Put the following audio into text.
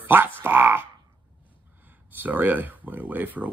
Faster! Sorry I went away for a